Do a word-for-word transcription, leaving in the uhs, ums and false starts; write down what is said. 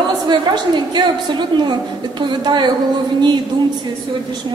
Своє враження, яке абсолютно відповідає головній думці сьогоднішнього.